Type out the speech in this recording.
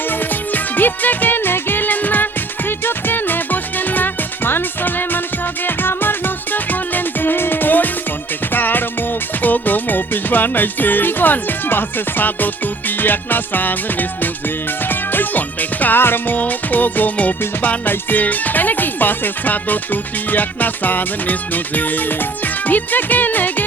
ভিতরে কেনে গেলেন না, সিটত কেনে বসলেন না, মান চলে মান সগে হামার নষ্ট করলেন যে। ওই কন্ট্রাক্টর মোক ও গো অফিস বানাইছে। কি কন? বাসের ছাদত উঠি একনা চাঁদ নিসনু যে। ওই কন্ট্রাক্টর মোক ও গো অফিস বানাইছে। তাই নাকি? বাসের ছাদত উঠি একনা চাঁদ নিসনু যে। ভিতরে কেনে।